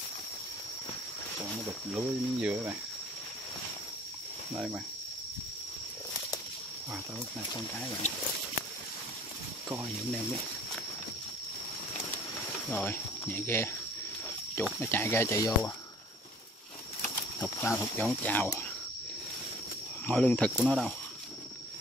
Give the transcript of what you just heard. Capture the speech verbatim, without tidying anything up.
Cho nó bịch lúa với miếng dừa các bạn. Đây bạn. Wow, tới lúc này con cái bạn. Coi gì cũng đem biết. Rồi, nhảy ghe. Chuột nó chạy ra chạy vô à. Thụt ra thụt vô chào. Hỏi lương thực của nó đâu.